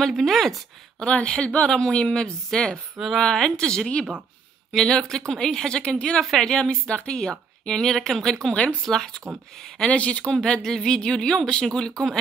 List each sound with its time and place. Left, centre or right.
0.0 s speech: centre
1.0 s speech: centre
9.8 s speech: left